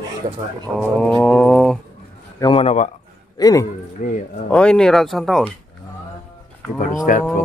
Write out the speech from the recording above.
Oh, yang mana Pak? Ini? Ini. Oh, ini ratusan tahun. Ini baru sekitar.